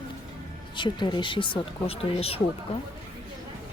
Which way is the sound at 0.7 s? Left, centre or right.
Centre.